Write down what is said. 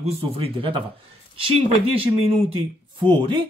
Questo freddo che fa 5-10 minuti fuori.